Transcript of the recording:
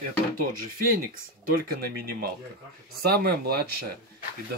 Это тот же Феникс, только на минималках. Самая младшая и